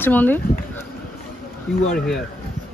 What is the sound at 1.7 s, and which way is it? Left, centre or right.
Speech, centre.